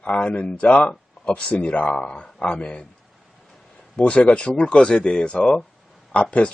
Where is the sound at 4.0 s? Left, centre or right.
Left.